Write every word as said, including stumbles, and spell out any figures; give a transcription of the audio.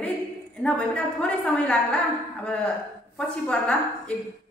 नभए पनि अब थोरै समय लाग्ला, अब पछि पर्ला एक।